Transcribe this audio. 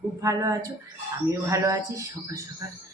খুব ভালো আছো, আমিও ভালো আছি। সকাল সকাল।